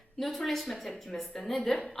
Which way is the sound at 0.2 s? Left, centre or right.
Centre.